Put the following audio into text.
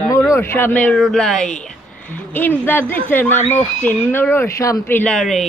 Muroşa merulai. İm dadite na moxtin, muroşa mp̌ilarei.